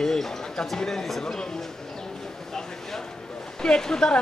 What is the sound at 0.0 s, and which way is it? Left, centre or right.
Speech, centre.